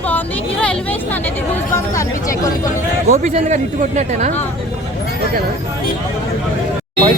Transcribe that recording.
బాగుంది. Hero elevation అనేది goose bumps అనిపించాయి కొన్ని కొన్ని. గోపీచంద్ గారు హిట్ కొట్టినట్టేనా? ఓకేనా?